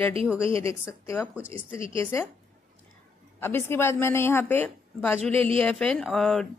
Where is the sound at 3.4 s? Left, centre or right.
Centre.